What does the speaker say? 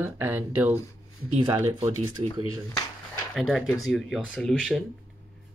And they'll be valid for these two equations. And that gives you your solution.